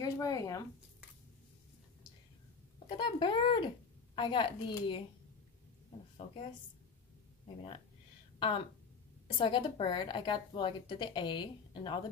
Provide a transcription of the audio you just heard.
Here's where I am. Look at that bird! I got the, I'm gonna focus, maybe not. So I got the bird. I did the A and all the